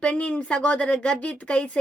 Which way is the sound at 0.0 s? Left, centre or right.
Left.